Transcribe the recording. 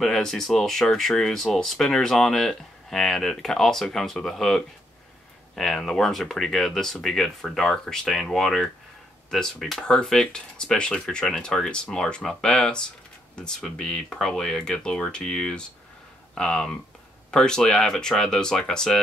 But it has these little chartreuse little spinners on it, and it also comes with a hook, and the worms are pretty good. This would be good for dark or stained water. This would be perfect, especially if you're trying to target some largemouth bass. This would be probably a good lure to use. Personally, I haven't tried those, like I said.